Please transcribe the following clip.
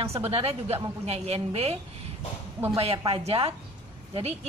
Yang sebenarnya juga mempunyai INB, membayar pajak. Jadi.